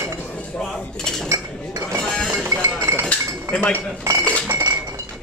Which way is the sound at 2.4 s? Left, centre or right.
Right.